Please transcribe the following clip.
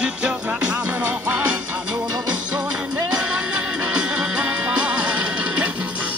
She tells me I'm in her heart. I know I love her so and ain't never, never, never, never gonna part.